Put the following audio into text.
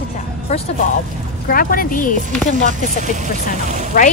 First of all, grab one of these. You can lock this at 50% off, right?